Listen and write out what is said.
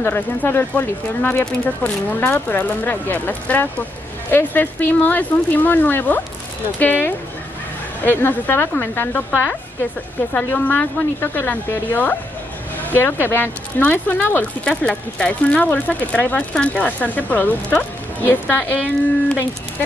Cuando recién salió el poligel no había pinzas por ningún lado, pero Alondra ya las trajo. Este es Fimo, es un Fimo nuevo que nos estaba comentando Paz, que salió más bonito que el anterior. Quiero que vean, no es una bolsita flaquita, es una bolsa que trae bastante, bastante producto y está en 23.